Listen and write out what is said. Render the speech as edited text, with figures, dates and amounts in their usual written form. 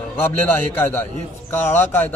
राबलेला आहे कायदा. ही काळा कायदा.